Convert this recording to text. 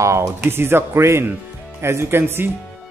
Wow, this is a crane. As you can see.